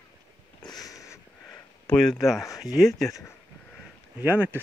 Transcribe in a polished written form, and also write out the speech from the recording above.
Поезда ездят. Я написал.